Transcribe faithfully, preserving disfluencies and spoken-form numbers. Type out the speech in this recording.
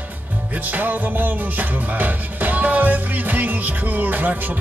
It's now the Monster Mash. Now everything's cool. Drac's.